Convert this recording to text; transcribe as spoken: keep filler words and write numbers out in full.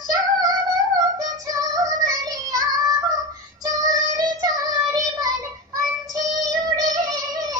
श्याम मुख छोवलिया हो, चोरी चोरी मन पंछी उड़े।